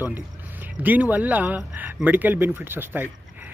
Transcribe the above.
దీనివల్ల medical benefits వస్తాయి.